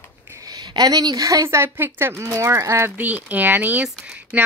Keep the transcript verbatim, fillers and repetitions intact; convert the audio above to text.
And then you guys, I picked up more of the Annie's. Now,